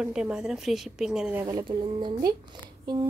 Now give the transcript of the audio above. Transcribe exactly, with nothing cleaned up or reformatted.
ఉంటే మాత్రం free shipping అనేది అవైలబుల్ ఉందండి.